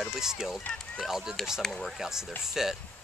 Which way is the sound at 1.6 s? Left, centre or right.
Centre.